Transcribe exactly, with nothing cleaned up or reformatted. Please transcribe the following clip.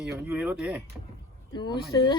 อยู่อยู่ในรถดิ หนูซื้อ